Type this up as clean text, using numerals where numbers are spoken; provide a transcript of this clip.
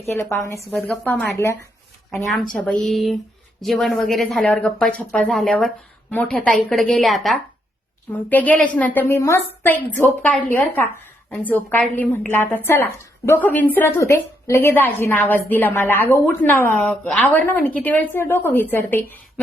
केलं, पाहुण्यासोबत गप्पा मारल्या आणि आमच्या बाई जेवण वगैरे झाल्यावर, गप्पा छप्पा झाल्यावर मोठ्या ताईकडे गेल्या आता. मग ते गेल्याच्या नंतर मी मस्त एक झोप काढली बरं का. आणि झोप काढली, म्हटलं आता चला, डोकं विंचरत होते, लगेच आजीनं आवाज दिला मला, अगं उठ ना, आवर ना म्हणे, किती वेळचं डोकं विचारते.